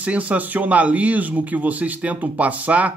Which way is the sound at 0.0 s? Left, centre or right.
Right.